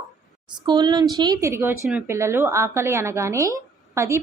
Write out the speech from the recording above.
School నుంచి తిరిగి వచ్చిన మీ పిల్లలు ఆకలి అనగానే 10.